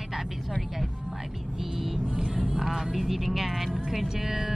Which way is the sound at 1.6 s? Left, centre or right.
Centre.